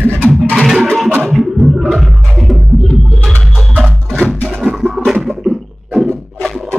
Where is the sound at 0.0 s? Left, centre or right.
Right.